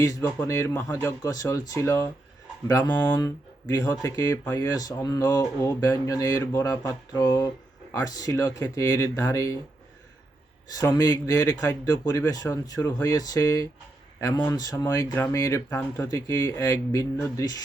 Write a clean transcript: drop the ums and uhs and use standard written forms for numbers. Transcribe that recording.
বীজ বপনের মহাযজ্ঞ চলছিল। ব্রাহ্মণ গৃহ থেকে পায়েস, অন্ন ও ব্যঞ্জনের বড়া পাত্র আসছিল ক্ষেতের ধারে। শ্রমিকদের খাদ্য পরিবেশন শুরু হয়েছে। এমন সময় গ্রামের প্রান্ত থেকে এক ভিন্ন দৃশ্য।